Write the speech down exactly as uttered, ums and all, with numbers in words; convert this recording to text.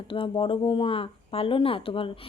তোমার বড় বৌমা পারলো না, তোমার।